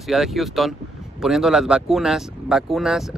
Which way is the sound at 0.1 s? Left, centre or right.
Centre.